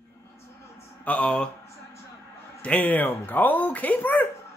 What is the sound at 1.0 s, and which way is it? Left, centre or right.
Speech, centre.